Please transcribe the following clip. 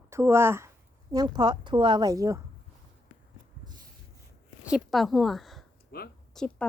ถั่วยังเพาะถั่วไว้อยู่ Klippa hår. Va? Klippa.